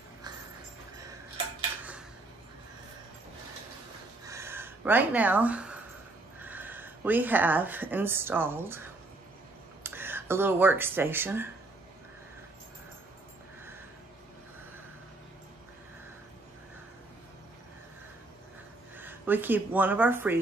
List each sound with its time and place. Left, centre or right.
4.3 s gasp: centre
6.4 s speech: centre
9.8 s speech: centre
18.9 s speech: centre